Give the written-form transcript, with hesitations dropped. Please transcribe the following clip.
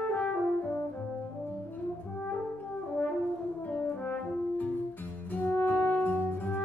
(no speech)